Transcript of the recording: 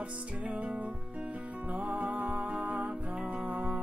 Still not gone.